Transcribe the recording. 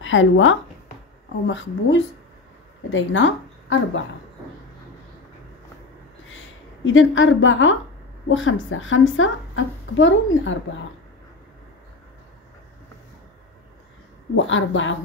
حلوى أو مخبوز لدينا 4. إذن 4 و5، 5 أكبر من 4، و4.